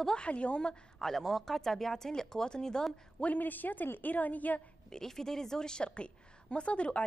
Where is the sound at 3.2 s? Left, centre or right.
Left.